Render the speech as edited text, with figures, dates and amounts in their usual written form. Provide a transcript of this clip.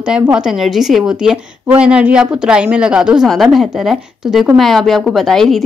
है, बहुत energy save होती है। वो एनर्जी आप उतराई में लगा दो, ज़्यादा बेहतर है। तो देखो मैं अभी आपको बता ही रही थी।